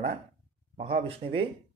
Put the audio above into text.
மகாவிஷ்ணுவே.